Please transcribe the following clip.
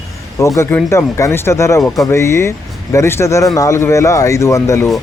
ఒక క్వింటం కనిష్ట ధర 1000, గరిష్ట ధర 4500.